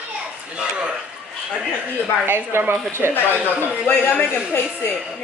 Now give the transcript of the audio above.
You sure? I can't eat it by Ask grandma for chips. Wait, I'm making place it.